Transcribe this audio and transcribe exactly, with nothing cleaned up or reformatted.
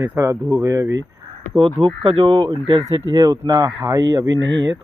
सारा धूप है अभी, तो धूप का जो इंटेंसिटी है उतना हाई अभी नहीं है।